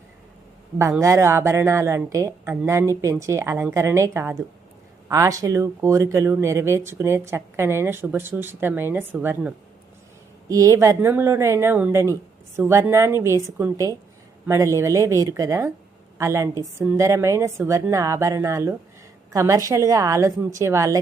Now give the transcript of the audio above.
బంగారు ఆభరణాలు అంటే అందాన్ని పెంచే అలంకరణే కాదు, ఆశలు కోరికలు నెరవేర్చుకునే చక్కనైన శుభసూచితమైన సువర్ణం. ఏ వర్ణంలోనైనా ఉండని సువర్ణాన్ని వేసుకుంటే మన లెవలే వేరు కదా. అలాంటి సుందరమైన సువర్ణ ఆభరణాలు కమర్షియల్గా ఆలోచించే వాళ్ళ.